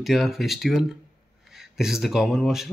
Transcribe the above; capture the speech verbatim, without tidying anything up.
Festival. This is the common washroom.